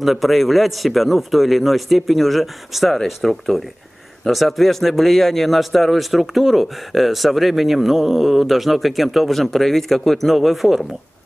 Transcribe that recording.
Проявлять себя, ну, в той или иной степени уже в старой структуре. Но, соответственно, влияние на старую структуру со временем, ну, должно каким-то образом проявить какую-то новую форму.